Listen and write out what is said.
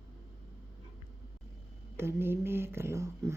ตอนนี้แม่กระรอกมา